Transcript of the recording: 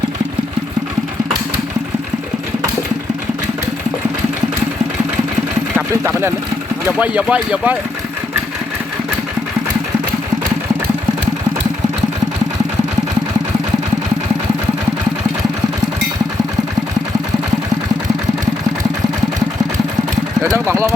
จับดิจับมันแน่นเลยเหยียบไว้เหยียบไว้เหยียบไว้ เดี๋ยวช่างต๋องลอง